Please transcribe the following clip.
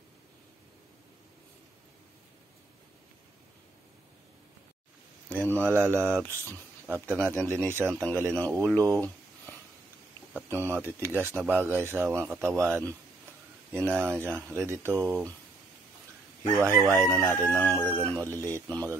Ayan mga lalabs, after natin linisan, tanggalin ang ulo at yung mga titigas na bagay sa mga katawan. Yan na siya, ready to hiwa-hiwain na natin ng magagandang maliliit na magagandang.